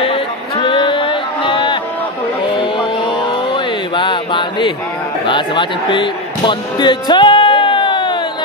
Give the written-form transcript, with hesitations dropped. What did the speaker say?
ឆ្វេងណែអូយបាទបាល់នេះបាទសមាជិកពីបន្ទាយឆេ។